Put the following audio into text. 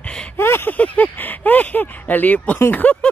Nalipong ko.